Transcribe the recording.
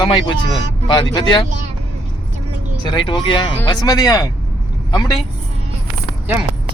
ஆகி போச்சு பாதி பத்தியா? சரி ரைட் ஓகேயா? வசுமதியா? அப்படி ஏமா?